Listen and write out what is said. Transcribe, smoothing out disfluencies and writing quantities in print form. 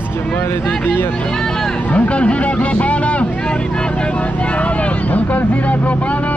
Schimbare de dietă. Încălzirea globală! Încălzirea globală!